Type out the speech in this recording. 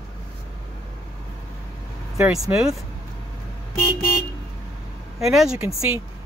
Very smooth. And as you can see,